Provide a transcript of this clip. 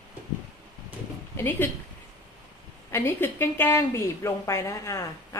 อันนี้คือแกล้งๆบีบลงไปนะ